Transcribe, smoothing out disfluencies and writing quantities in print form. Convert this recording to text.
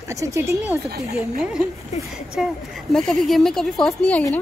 अच्छा, चीटिंग नहीं हो सकती गेम में? अच्छा, मैं कभी गेम में कभी फर्स्ट नहीं आई ना।